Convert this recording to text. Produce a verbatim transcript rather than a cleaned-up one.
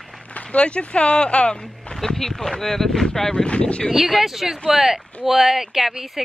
Let's just tell um the people, the, the subscribers to choose. You guys choose what what Gabby said.